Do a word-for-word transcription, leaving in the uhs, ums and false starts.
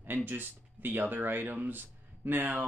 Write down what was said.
and just the other items. Now,